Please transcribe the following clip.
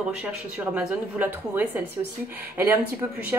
Recherche sur Amazon, vous la trouverez celle-ci aussi. Elle est un petit peu plus chère.